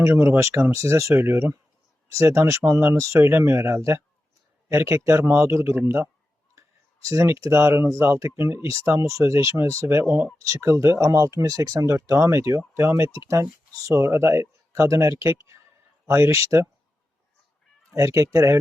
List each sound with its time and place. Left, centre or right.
0.0 s speech: right
6.6 s speech: right
10.4 s speech: right
17.9 s speech: right